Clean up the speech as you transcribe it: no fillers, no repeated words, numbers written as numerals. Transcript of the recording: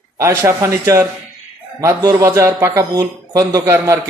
Ayesha furniture, Matbar বাজার, পাকাপুল, Khandakar market.